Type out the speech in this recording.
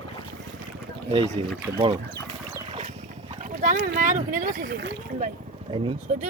এই যে বড়। জানুন মায়ের ওখানে বসেছে ভাই। তাই নি?